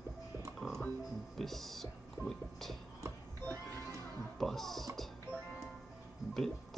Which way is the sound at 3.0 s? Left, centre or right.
Right.